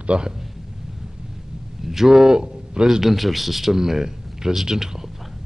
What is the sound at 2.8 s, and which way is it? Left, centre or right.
A man's voice, centre.